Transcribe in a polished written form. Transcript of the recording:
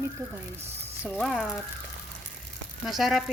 Ito guys, sarap. Masarap.